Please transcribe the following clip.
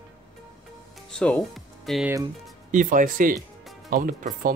So, if I say I want to perform